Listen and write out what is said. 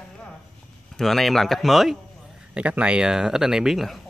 Nhưng mà anh em làm cách mới, cái cách này ít anh em biết nè.